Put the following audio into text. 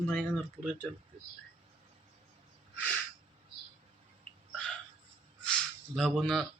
नाही येणार पुढे चलते. भावना.